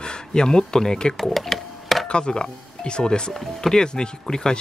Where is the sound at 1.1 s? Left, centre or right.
Centre.